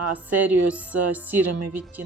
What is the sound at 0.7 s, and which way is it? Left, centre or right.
Speech, centre.